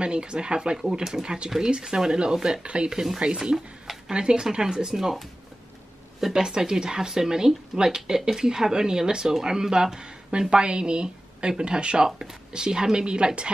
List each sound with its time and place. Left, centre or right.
0.0 s speech: right
2.6 s speech: right
3.3 s speech: centre
4.1 s speech: right
6.2 s speech: centre